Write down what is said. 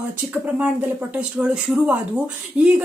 ಚಿಕ್ಕ ಪ್ರಮಾಣದಲ್ಲಿ ಪ್ರೊಟೆಸ್ಟ್ಗಳು ಶುರುವಾದವು. ಈಗ.